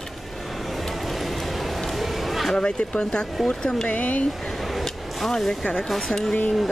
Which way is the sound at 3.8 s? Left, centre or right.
Left.